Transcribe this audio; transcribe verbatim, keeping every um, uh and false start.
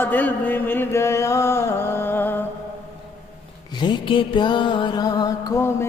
दिल भी मिल गया। लेके प्यार आंखों में।